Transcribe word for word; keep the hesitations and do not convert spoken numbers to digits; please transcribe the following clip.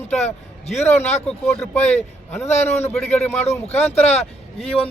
Zero ನಾಲ್ಕು ಕೋಟಿ ರೂಪಾಯಿ ಅನುದಾನವನ್ನು ಬಿಡುಗಡೆ ಮಾಡುವ ಮುಖಾಂತರ ಈ ಒಂದು.